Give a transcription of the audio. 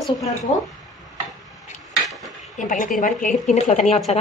சூப்பராக இருக்கும். என் பையனுக்கு இது மாதிரி பிளேட் கிண்ணத்தில் தனியாக வச்சாதான்.